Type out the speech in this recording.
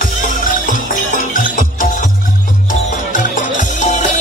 (no speech)